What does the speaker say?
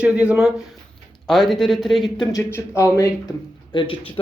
Dediği zaman Ayda elektriğe gittim, cıt cıt almaya gittim. Cıt cıt.